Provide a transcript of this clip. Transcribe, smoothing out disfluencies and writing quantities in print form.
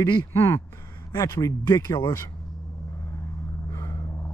That's ridiculous.